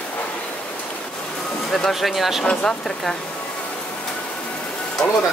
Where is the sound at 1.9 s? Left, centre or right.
Centre.